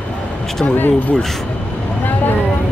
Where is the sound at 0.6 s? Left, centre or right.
Left.